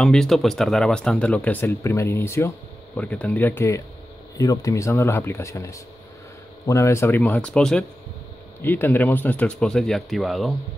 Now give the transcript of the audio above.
Han visto, pues tardará bastante lo que es el primer inicio, porque tendría que ir optimizando las aplicaciones. Una vez abrimos Xposed y tendremos nuestro Xposed ya activado.